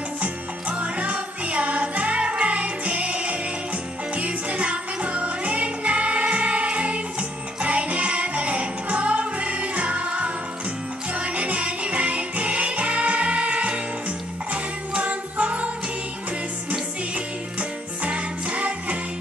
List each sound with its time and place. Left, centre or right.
0.2 s jingle bell: right
4.1 s music: right
17.1 s music: right